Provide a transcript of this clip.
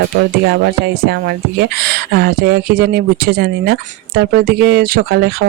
তারপর দিকে আবার চাইছে আমার দিকে, চাইয়া কি জানি বুঝছে জানি না। তারপর দিকে সকালে খাওয়া।